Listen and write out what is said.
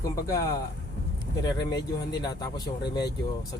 Kumbaga, nire-remedyohan nila tapos yung remedyo sa